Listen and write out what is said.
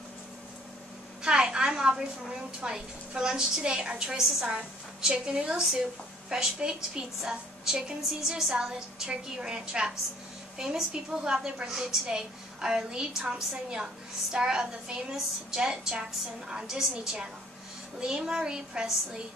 Hi, I'm Aubrey from room 20. For lunch today, our choices are chicken noodle soup, fresh baked pizza, chicken Caesar salad, turkey ranch wraps. Famous people who have their birthday today are Lee Thompson Young, star of the famous Jet Jackson on Disney Channel, Lee Marie Presley,